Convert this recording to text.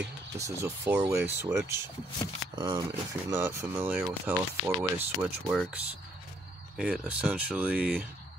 This is a four-way switch. If you're not familiar with how a four-way switch works, it essentially